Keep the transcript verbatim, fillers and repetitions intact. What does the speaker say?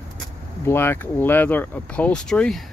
Black leather upholstery.